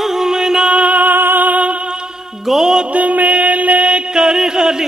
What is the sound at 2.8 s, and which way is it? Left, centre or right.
Music, right.